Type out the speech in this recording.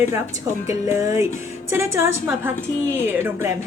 รับชมกันเลยฉันและจอชมาพักที่โรงแรม